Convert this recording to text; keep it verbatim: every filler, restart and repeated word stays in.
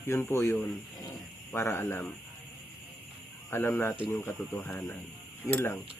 Yun po yun, para alam. Alam natin yung katotohanan. Yun lang.